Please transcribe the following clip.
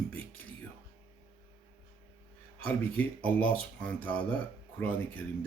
Bekliyor. Halbuki Allah Subhanahu Teala Kur'an-ı Kerim'de.